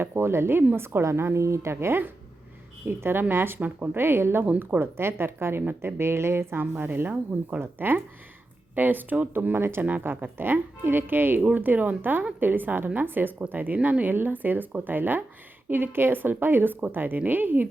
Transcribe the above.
ಕೋಲಲ್ಲಿ ಮಸ್ಕೊಳ್ಳೋಣ ನೀಟಾಗಿ. ಈ ಥರ ಮ್ಯಾಶ್ ಮಾಡಿಕೊಂಡ್ರೆ ಎಲ್ಲ ಹೊಂದ್ಕೊಳ್ಳುತ್ತೆ, ತರಕಾರಿ ಮತ್ತು ಬೇಳೆ ಸಾಂಬಾರೆಲ್ಲ ಹೊಂದ್ಕೊಳ್ಳುತ್ತೆ. ಟೇಸ್ಟು ತುಂಬಾ ಚೆನ್ನಾಗಾಗತ್ತೆ. ಇದಕ್ಕೆ ಉಳಿದಿರೋವಂಥ ತಿಳಿಸಾರನ್ನು ಸೇರಿಸ್ಕೋತಾ ಇದ್ದೀನಿ. ನಾನು ಎಲ್ಲ ಸೇರಿಸ್ಕೋತಾ ಇಲ್ಲ, ಇದಕ್ಕೆ ಸ್ವಲ್ಪ ಇರಿಸ್ಕೋತಾ ಇದ್ದೀನಿ.